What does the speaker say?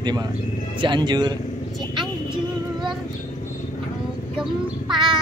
Di mana? Cianjur. Cianjur. Yang gempa.